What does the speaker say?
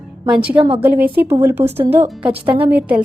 మంచిగా మొగ్గలు వేసి పువ్వులు పూస్తుందో ఖచ్చితంగా మీరు తెలుసు.